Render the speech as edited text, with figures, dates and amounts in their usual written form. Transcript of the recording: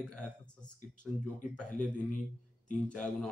एक ऐसा सब्सक्रिप्शन जो कि पहले दिन ही 3-4 गुना।